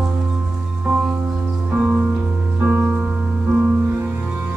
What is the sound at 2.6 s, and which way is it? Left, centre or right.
Music, right.